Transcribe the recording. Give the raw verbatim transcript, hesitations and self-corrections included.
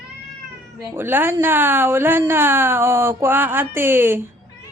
Wala na, wala na. Oh, kuha ate.